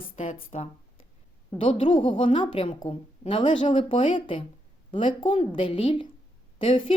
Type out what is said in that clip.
Мистецтва. До другого напрямку належали поети Леконт де Ліль, Теофіль.